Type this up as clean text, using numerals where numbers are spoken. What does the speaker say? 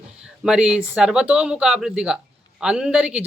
మరి సర్వతోముఖాభివృద్ధిగా అందరికీ.